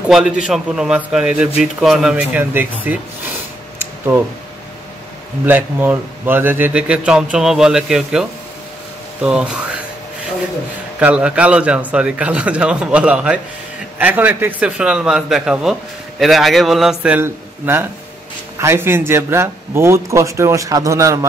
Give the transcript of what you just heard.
Quality সম্পূর্ণ মাছ, কারণ এদের ব্রিড করানো আমি এখানে দেখছি। তো ব্ল্যাক মোর বলা যায় যে এটাকে চমচমা বলে কেউ কেউ, তো কালো জাম, সরি কালো জামা বলা হয়। এখন একটা এক্সেপশনাল মাছ দেখাবো। এটা আগে বললাম সেল না, হাইফিন জেব্রা, বহুত কষ্ট এবং সাধনার।